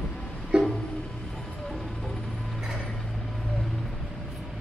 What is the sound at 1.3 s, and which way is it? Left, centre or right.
Music, centre.